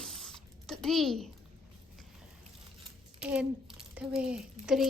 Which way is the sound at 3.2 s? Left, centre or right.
Centre.